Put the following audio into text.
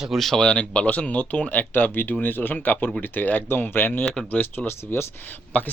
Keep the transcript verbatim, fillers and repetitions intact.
আশা করি সবাই অনেক ভালো আছেন। নতুন একটা ভিডিও নিয়ে চলে আসলাম কাপড় বিডি থেকে। একদম ব্র্যান্ড নিউ একটা ড্রেস চলে আসছে ভিউয়ার্স।